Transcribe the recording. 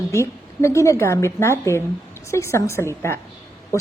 Na ginagamit natin sa isang salita. O.